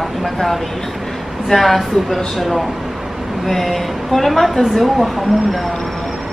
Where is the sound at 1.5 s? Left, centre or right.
Centre.